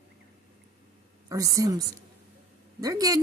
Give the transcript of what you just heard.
Or Sims. They're getting